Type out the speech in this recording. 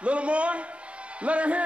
Little more? Let her hear.